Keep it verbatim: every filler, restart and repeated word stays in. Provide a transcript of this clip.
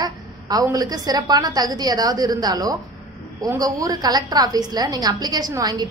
அவங்களுக்கு சிறப்பான தகுதி ஏதாவது இருந்தாலோ உங்க ஊர் கலெக்டர் ஆஃபீஸ்ல நீங்க அப்ளிகேஷன் வாங்கிட்டு.